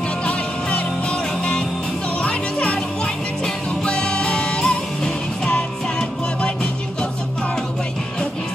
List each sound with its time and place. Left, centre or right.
0.2 s music: left
2.2 s music: left
3.8 s music: centre